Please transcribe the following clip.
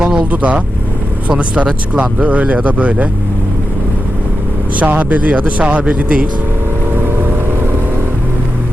Oldu da sonuçlar açıklandı öyle ya da böyle. Şahabeli ya da Şahabeli değil.